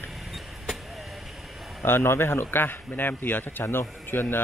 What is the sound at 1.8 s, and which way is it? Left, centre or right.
A man's voice, left.